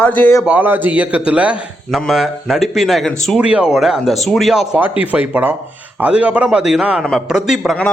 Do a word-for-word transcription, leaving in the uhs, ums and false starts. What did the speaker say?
RJ Balaji இயக்கத்தில் நம்ம நடிப்பி நாயகன் சூர்யாவோட அந்த சூர்யா ஃபார்ட்டி ஃபைவ் படம். அதுக்கப்புறம் பார்த்தீங்கன்னா நம்ம பிரதீப் ரங்கநாதன்.